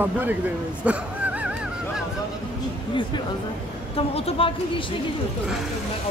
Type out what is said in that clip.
Böyle gidemeyiz. Yürü Azar. Tamam, otoparkın girişine geliyoruz.